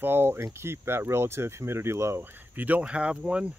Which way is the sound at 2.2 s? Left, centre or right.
Right.